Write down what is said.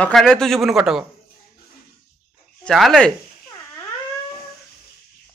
ନ ଖାଇଲେ ତୁ ଯିବୁନି କଟକ। ଚାଲେ।